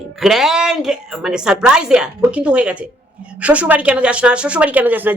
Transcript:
Grand মানে surprise দেয়া, ওর কিন্তু হয়ে গেছে। শ্বশুরবাড়ি কেন যাস না, শ্বশুরবাড়ি কেন যাস না?